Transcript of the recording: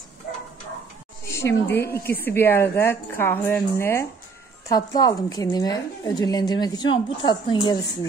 Şimdi ikisi bir arada kahvemle tatlı aldım kendime ödüllendirmek için ama bu tatlının yarısını.